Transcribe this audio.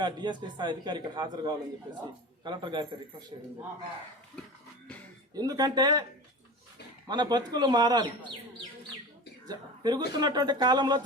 DSP స్థాయి అధికారి ఇక్కడ హాజరు కావాలని చెప్పేసి కలెక్టర్ గారికి రిక్వెస్ట్ చేయడం జరిగింది. ఎందుకంటే మన బతుకులు మారాలి. పెరుగుతున్నటువంటి కాలంలో.